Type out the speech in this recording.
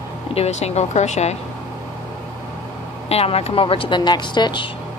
And do a single crochet. And I'm going to come over to the next stitch.